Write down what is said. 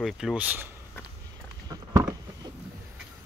Плюс.